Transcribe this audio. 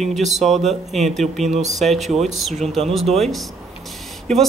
De solda entre o pino 7 e 8, juntando os dois. E você